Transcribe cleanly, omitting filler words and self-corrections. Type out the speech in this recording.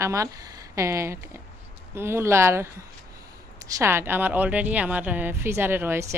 আমার মূলার শাক আমার অলরেডি আমার ফ্রিজারে রয়েছে।